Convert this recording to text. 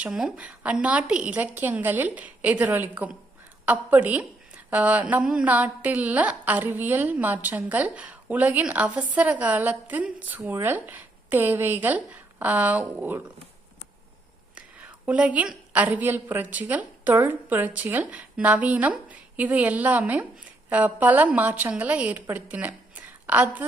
மாற்றமும் அந்நாட்டு இலக்கியங்களில் எதிரொலிக்கும். அப்படி நம் நாட்டில் அறிவியல் மாற்றங்கள், உலகின் அவசர காலத்தின் சூழல் தேவைகள், உலகின் அறிவியல் புரட்சிகள், தொழில் புரட்சிகள், நவீனம், இது எல்லாமே பல மாற்றங்களை ஏற்படுத்தின. அது.